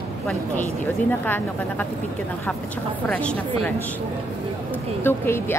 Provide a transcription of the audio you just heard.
1 KD. O di naka, ano ka, nakatipid ka ng half at saka fresh na fresh. 2 KD.